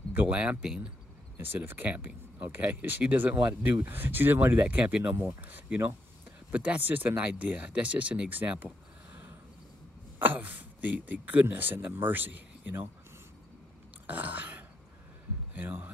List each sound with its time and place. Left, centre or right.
0.3 s speech: centre
1.4 s speech: right
10.1 s throat clearing: right
11.4 s speech: right
14.0 s throat clearing: right
15.5 s speech: right